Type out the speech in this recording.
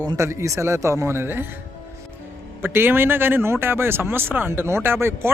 ఉంటుంది ఈ శిలాతోరణం అనేది. బట్ ఏమైనా కానీ 150 సంవత్సరాలు అంటే 150 కోట్ల.